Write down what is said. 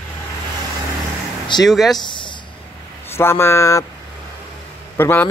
See you guys. Selamat bermalam.